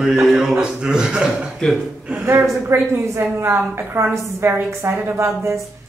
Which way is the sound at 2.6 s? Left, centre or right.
Right.